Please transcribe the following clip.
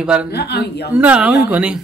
ना आई कोनी।